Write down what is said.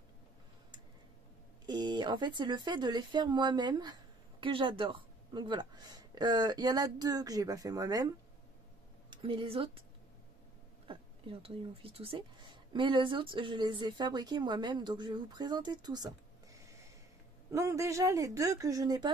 Et en fait, c'est le fait de les faire moi-même que j'adore. Donc voilà. Il y en a deux que j'ai pas fait moi-même. Mais les autres... Ah, j'ai entendu mon fils tousser. Mais les autres, je les ai fabriqués moi-même. Donc je vais vous présenter tout ça. Donc déjà, les deux que je n'ai pas